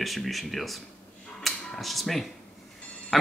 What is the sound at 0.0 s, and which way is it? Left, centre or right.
Speech, centre.